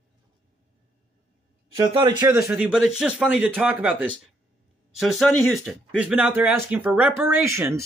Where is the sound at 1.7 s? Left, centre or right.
Centre.